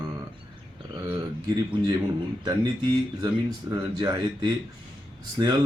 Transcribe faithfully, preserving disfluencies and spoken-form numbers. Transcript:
अ, गिरीपुंजे म्हणून, त्यांनी ती जमीन अ, जी आहे ते स्नेहल.